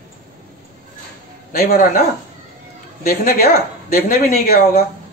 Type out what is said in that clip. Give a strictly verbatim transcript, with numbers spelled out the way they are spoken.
नहीं भरा ना? देखने गया? देखने भी नहीं गया होगा।